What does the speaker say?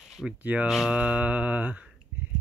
Udia.